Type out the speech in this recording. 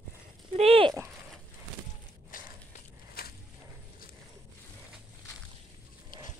Dali.